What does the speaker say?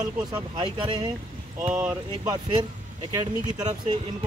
को सब हाई करे हैं और एक बार फिर एकेडमी की तरफ से इनको।